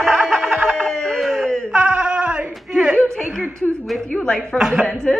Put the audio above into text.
Did you take your tooth with you, like from the dentist?